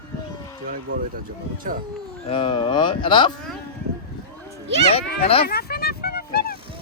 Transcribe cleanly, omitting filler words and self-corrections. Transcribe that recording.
তুই অনেক বড় এটার জন্য, বুঝছো? Enough? Neck, enough?